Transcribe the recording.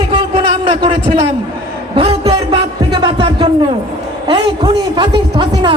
পরিকল্পনা আমরা করেছিলাম ভারতের বাদ থেকে বাঁচার জন্য। এই খুনি ফ্যাসিস্ট হাসিনা।